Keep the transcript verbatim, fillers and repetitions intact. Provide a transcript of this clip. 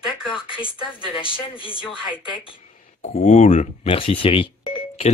D'accord, Christophe de la chaîne Vision High Tech. Cool, merci Siri. Quel